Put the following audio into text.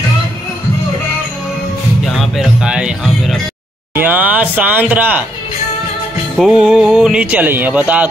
यहाँ पे रखा है, यहाँ पे रखा, यहाँ शांत रहा। हू हू हू नहीं चले, बता।